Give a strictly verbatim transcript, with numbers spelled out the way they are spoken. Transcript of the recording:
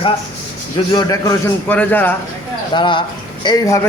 যদিও ডেকোরেশন করে যারা, তারা এইভাবে।